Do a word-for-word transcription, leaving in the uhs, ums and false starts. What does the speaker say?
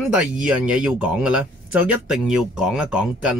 咁第二樣嘢要講嘅呢，就一定要講一講近。